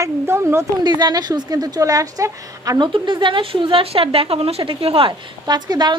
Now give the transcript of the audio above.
একদম নতুন ডিজাইনের শুজ কিন্তু চলে আসছে। আর নতুন ডিজাইনের শুজ আসছে আর দেখাবো না সেটা কি হয়? তো আজকে দারুণ।